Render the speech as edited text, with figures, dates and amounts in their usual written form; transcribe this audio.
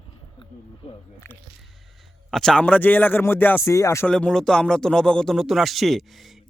আচ্ছা, আমরা যে এলাকার মধ্যে আছি আসলে মূলত আমরা তো নবাগত নতুন আসছি।